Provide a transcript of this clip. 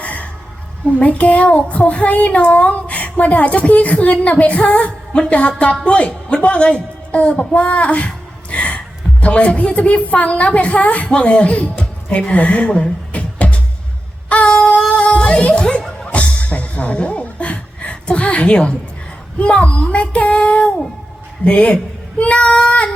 หม่อมแม่แก้วเขาให้น้อง มาด่าเจ้าพี่คืนนะเพคะ มันด่ากลับด้วย มันว่าไง เออบอกว่า ทำไม เจ้าพี่ฟังนะเพคะ ว่าไงอะ ให้เหมือนให้เหมือน เอ้ย แฝงขาด้วย เจ้าค่ะ อย่างนี้เหรอ หม่อมแม่แก้ว ดี หน้า